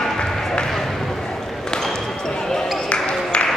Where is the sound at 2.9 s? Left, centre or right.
Left.